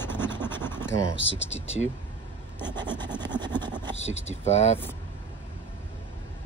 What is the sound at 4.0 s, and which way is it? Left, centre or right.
Speech, left.